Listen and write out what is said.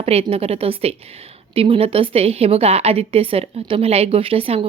प्रयत्न करत असते. ती म्हणत असते, हे बघा आदित्य सर, तुम्हाला एक गोष्ट सांगू.